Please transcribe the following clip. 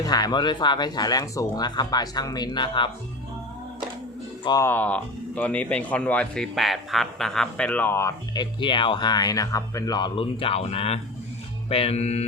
ฉายมอเตอร์ไฟฟ้าไฟฉายแรงสูงนะครับ by ช่างมิ้นนะครับ ก็ตัวนี้เป็น Convoy C8 พัดนะครับ เป็นหลอด XPL High นะครับ เป็นหลอดรุ่นเก่านะ เป็น